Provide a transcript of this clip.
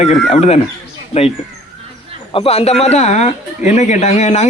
இருக்கு, அப்படிதானே? ரைட்டு. அப்போ அந்த மாதிரி தான் என்ன கேட்டாங்க, நாங்கள்.